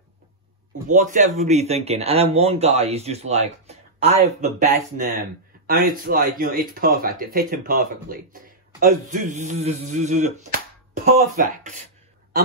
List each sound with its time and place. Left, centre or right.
0.8 s speech: right